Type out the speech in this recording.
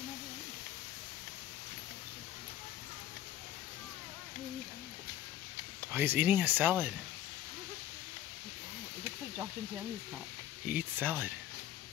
Oh, he's eating a salad. It looks like Josh and Tammy's truck. He eats salad.